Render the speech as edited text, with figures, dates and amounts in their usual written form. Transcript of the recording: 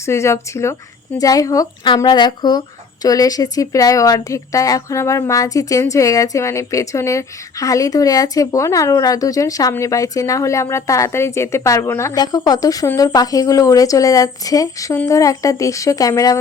Switch off ছিল। যাই হোক, আমরা দেখো চলে এসেছি প্রায় অর্ধেকটা। এখন আবার মাঝি চেঞ্জ হয়ে গেছে, মানে পেছনের হালি ধরে আছে বোন আর ওরা দুজন সামনে পাইছে, না হলে আমরা তাড়াতাড়ি যেতে পারবো না। দেখো কত সুন্দর পাখিগুলো উড়ে চলে যাচ্ছে, সুন্দর একটা দৃশ্য ক্যামেরা।